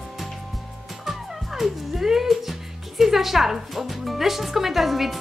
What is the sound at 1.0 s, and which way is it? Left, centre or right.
Speech, centre.